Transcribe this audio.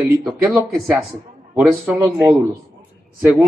Delito. ¿Qué es lo que se hace? Por eso son los módulos. Según